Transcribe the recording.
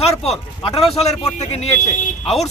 পর 18 সালের পর থেকে নিয়েছে।